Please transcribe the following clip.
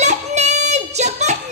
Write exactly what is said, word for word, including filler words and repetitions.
झपटने.